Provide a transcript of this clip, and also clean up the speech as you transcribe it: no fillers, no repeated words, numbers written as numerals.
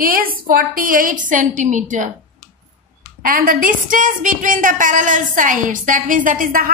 Is 48 centimeter. And the distance between the parallel sides, that means that is the